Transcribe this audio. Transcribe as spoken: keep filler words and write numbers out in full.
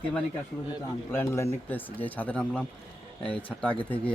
মানে কি আসলে যেটা unplanned landing place, যে ছাদে নামলাম, এই ছাদটা আগে থেকে।